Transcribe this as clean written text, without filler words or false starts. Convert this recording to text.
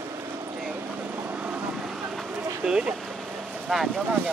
Tưới đi. Bàn cho bao.